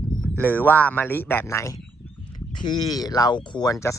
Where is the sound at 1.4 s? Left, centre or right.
Left.